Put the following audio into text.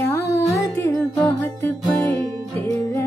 दिल बहुत पर दिल।